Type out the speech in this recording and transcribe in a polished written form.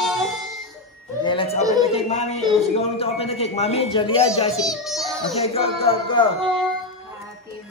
Okay, let's open the cake, Mommy. Who's going to open the cake? Mommy, Jalia, Jassy. Okay, go, go, go. Happy.